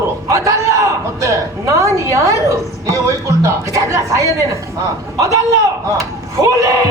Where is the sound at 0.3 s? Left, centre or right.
Right.